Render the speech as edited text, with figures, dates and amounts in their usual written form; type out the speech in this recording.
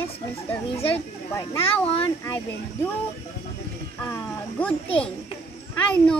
Yes, Mr. Wizard, for now on, I will do a good thing. I know.